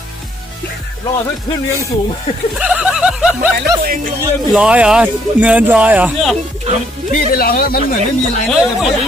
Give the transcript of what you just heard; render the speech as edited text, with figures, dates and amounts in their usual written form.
รอสักขึ้นเรียงสูง หมายแล้วตัวเอง ลอยเหรอ เนินลอยเหรอ พี่ไปลองแล้วมันเหมือนไม่มีอะไรเลย